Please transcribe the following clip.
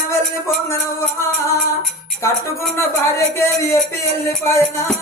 వెళ్ళి పొంగనవ్వా, కట్టుకున్న భార్యకేవి చెప్పి వెళ్ళిపోయినా.